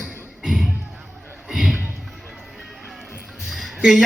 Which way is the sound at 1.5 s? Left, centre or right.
Centre.